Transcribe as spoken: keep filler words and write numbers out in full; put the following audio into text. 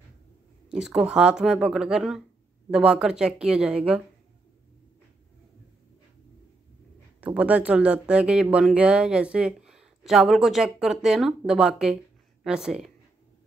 इसको हाथ में पकड़कर ना दबाकर चेक किया जाएगा तो पता चल जाता है कि ये बन गया है। जैसे चावल को चेक करते हैं ना दबा के, ऐसे।